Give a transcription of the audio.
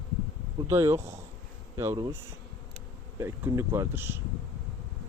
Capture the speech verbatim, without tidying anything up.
Burada yok yavrumuz. Belki günlük vardır.